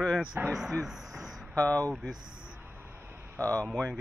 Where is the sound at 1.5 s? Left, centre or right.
Left.